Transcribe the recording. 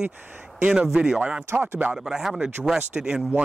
In a video. I've talked about it, but I haven't addressed it in one